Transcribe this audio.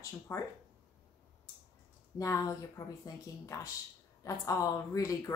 Part. Now you're probably thinking, gosh, that's all really great.